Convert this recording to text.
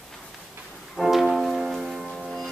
(no speech)